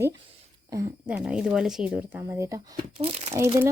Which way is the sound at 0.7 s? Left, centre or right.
Centre.